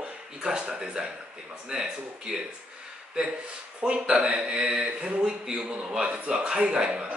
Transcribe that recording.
生かしたデザインになっていますね。すごく綺麗です。で、こういったね、手ぬぐいっていうものは実は海外には